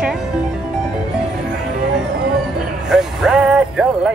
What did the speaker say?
Congratulations.